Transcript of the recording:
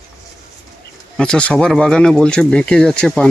আচ্ছা, সবার বাগানে বলছে বেঁকে যাচ্ছে পান।